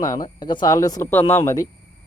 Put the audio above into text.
ഒക്കെ salary slip തന്നാൽ മതി.